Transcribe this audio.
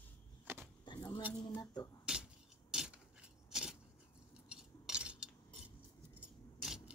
Tanom lang ni nato.